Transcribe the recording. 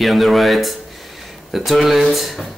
Here on the right, the toilet.